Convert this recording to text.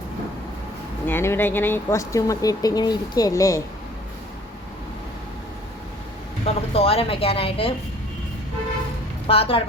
ഞാനിവിടെ ഇങ്ങനെ കോസ്റ്റ്യൂമൊക്കെ ഇട്ട് ഇങ്ങനെ ഇരിക്കുകയല്ലേ. അപ്പം നമുക്ക് തോരൻ വയ്ക്കാനായിട്ട് പാത്രം.